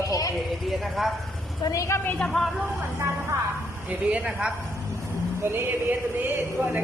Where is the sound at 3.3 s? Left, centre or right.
Right.